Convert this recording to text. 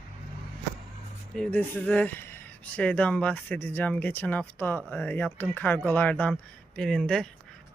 Bir de size bir şeyden bahsedeceğim. Geçen hafta yaptığım kargolardan birinde.